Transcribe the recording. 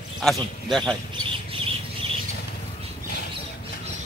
আসুন দেখাই।